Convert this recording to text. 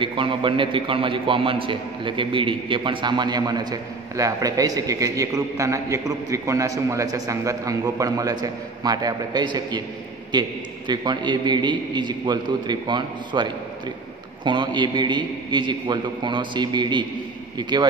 ત્રિકોણમાં, બંને ત્રિકોણમાં જે કોમન છે, એટલે કે બીડી, એ પણ સામાન્ય બને છે. એટલે આપણે કહી શકીએ કે એકરૂપતાના, એકરૂપ ત્રિકોણના શું મળે છે? સંગત અંગો પણ મળે છે. માટે આપણે કહી શકીએ કે ત્રિકોણ ABD is equal to ત્રિકોણ, સોરી, ખૂણો ABD is equal to ખૂણો સીબીડી એ કેવા?